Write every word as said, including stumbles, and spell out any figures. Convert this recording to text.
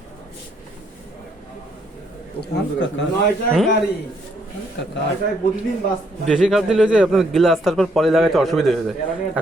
নয়টায় গাড়ি, নয়টায় প্রতিদিন বাস। বেশি কাপ দিলে যে আপনার গ্লাস তারপর পরে লাগাইতে অসুবিধা হয়ে যায়।